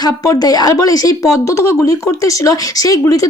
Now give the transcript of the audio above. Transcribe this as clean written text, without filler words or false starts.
থাপ্পড় দেয় আর বলে সেই পদ্ম তোকে গুলি করতে এসেছিল, সেই গুলিতে।